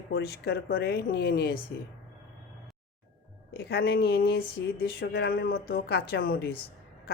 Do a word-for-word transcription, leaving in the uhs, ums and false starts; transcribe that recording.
পরিষ্কার করে নিয়ে নিয়েছি। এখানে নিয়ে নিয়েছি দেড়শো গ্রামের মতো কাঁচামরিচ।